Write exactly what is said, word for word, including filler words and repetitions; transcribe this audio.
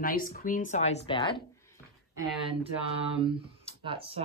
Nice queen size bed. And um, that's